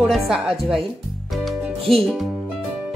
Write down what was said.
थोड़ा सा अजवाइन, घी।